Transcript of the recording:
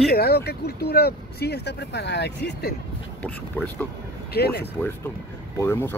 Llegado, ¿qué cultura sí está preparada? ¿Existen? Por supuesto. ¿Quiénes? Por supuesto. Podemos.